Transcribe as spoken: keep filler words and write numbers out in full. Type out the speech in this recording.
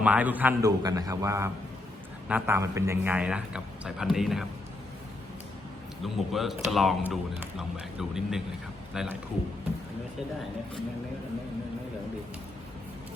มาให้ทุกท่านดูกันนะครับว่า หน้าตามันเป็นยังไงนะกับสายพันธุ์นี้นะครับ ลุงหมูก็จะลองดูนะครับ ลองแหวกดูนิดนึงนะครับหลายๆภู เนื้อใช้ได้เนี่ยเนื้อเนื้อเนื้อเนื้อเนื้อเหลืองดี